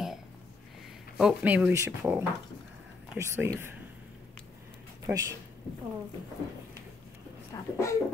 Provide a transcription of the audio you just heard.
Oh, maybe we should pull your sleeve. Push. Oh. Stop.